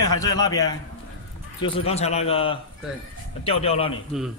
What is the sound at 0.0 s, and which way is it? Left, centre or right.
Speech, centre.